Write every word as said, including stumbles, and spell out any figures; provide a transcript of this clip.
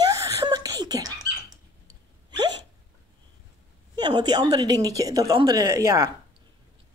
Ja, ga maar kijken. Hè? Ja, want die andere dingetje, dat andere, ja.